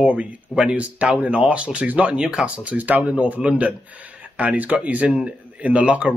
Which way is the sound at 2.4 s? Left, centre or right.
Right.